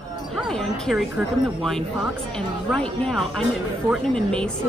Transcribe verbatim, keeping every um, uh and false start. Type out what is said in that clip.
Hi, I'm Carrie Kirkham, the Wine Fox, and right now I'm at Fortnum and Mason.